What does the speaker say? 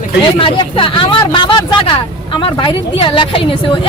এই মারি একটা আমার বাবার জায়গা আমার বাইরের দিয়ে লেখাই নিয়েছে।